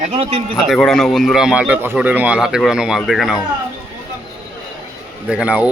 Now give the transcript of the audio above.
হাতে ঘোরানো বন্ধুরা মালটা তসরের মাল, হাতে ঘোরানো মাল, দেখে নাও, দেখে নাও।